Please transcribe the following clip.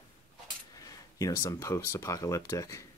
You know, some post-apocalyptic.